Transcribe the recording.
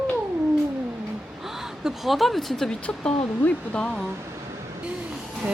근데 바다 view 진짜 미쳤다. 너무 이쁘다.